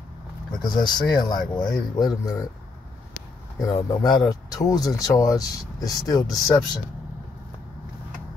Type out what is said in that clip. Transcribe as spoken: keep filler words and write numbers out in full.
Because they're seeing like, well, hey, wait a minute. You know, no matter who's in charge, it's still deception.